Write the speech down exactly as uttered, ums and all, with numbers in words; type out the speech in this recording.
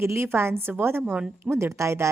Gilli fans ವಾದ ಮುಂದಿಡ್ತಾ ಇದ್ದಾರೆ.